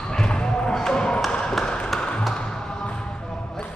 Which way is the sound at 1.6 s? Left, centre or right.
Centre.